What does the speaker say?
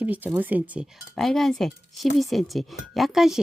12.5cm, 빨간색 12cm, 약간씩.